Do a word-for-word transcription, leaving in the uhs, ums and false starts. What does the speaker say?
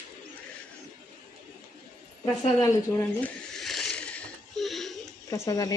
ప్రసాదాలు చూడండి, ప్రసాదాలు.